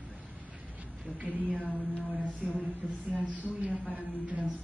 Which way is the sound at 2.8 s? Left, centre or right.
Left.